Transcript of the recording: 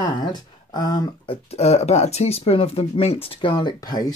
Add about a teaspoon of the minced garlic paste.